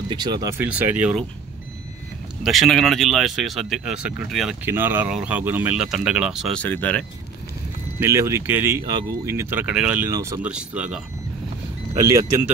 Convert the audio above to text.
ಅಧ್ಯಕ್ಷರಾದ ಅಫೀಲ್ ಸೈದಿಯವರು, ದಕ್ಷಿಣ ಕನ್ನಡ ಜಿಲ್ಲಾ SYS ಸೆಕ್ರೆಟರಿಯಾದ ಕಿನಾರಾರ್ ಅವರು ಹಾಗೂ ನಮ್ಮೆಲ್ಲ ತಂಡಗಳ ಸದಸ್ಯರಿದ್ದಾರೆ. ನೆಲ್ಯಹುದಿಕೇರಿ ಹಾಗೂ ಇನ್ನಿತರ ಕಡೆಗಳಲ್ಲಿ ನಾವು ಸಂದರ್ಶಿಸಿದಾಗ ಅಲ್ಲಿ ಅತ್ಯಂತ.